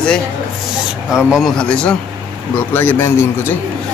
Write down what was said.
चाहिँ मोमो खाँदैछ, भोक लाग्यो बिहानदेखिको चाहिँ।